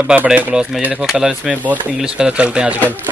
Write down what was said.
डब्बा पड़ेगा क्लॉथ में। ये देखो कलर, इसमें बहुत इंग्लिश कलर चलते हैं आजकल।